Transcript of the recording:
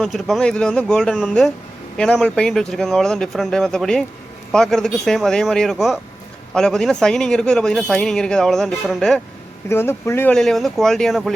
வச்சுருப்பாங்க. இதில் வந்து கோல்டன் வந்து எனாமல் பெயிண்ட் வச்சுருக்காங்க. அவ்வளோதான் டிஃப்ரெண்ட்டு. மற்றபடி பார்க்குறதுக்கு சேம் அதே மாதிரியே இருக்கும். அதில் பார்த்தீங்கன்னா சைனிங் இருக்குது, இதில் பார்த்தீங்கன்னா சைனிங் இருக்குது, அவ்வளோதான் டிஃப்ரெண்ட்டு. இது வந்து புள்ளி வலையிலே வந்து குவாலிட்டியான புள்ளி.